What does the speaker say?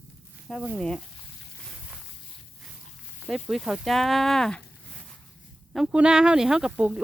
ถ้าเบิ่งเนี่ย ใส่ปุ๋ยเขาจ้า น้ำคูนาเฮานี่เฮากับปลูก